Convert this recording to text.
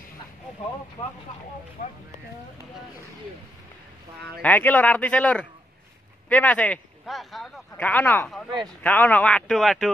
Nah, iki lur artise lur. Piye Mas? Gak ono. Gak ono. Waduh, waduh.